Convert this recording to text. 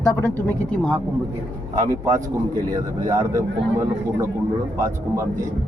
आतापर्यंत तुम्ही किती महाकुंभ केले? आम्ही 5 कुंभ केले आता, म्हणजे अर्ध कुंभ आणि पूर्ण कुंभ मिळून 5 कुंभ आमचे.